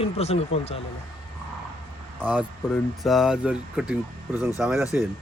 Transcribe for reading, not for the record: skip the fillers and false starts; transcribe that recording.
प्रसंग कोणता आलेला? आजपर्यंतचा जर कठीण प्रसंग सांगायचा असेल.